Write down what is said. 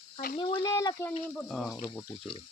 കന്നിമൂലയിലൊക്കെ നീ. ആ, അവിടെ പൊട്ടിച്ചു.